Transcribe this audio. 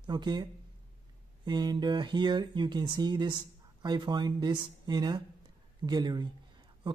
Okay, and here you can see this, I find this in a gallery.